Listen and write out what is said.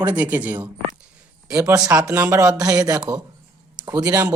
করে দেখে যেও। এরপর 7 নম্বর অধ্যায়ে দেখো, ক্ষুদিরাম।